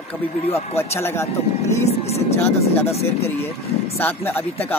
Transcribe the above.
कभी वीडियो आपको अच्छा लगा तो प्लीज़ इसे ज़्यादा से ज़्यादा शेयर करिए। साथ में अभी तक।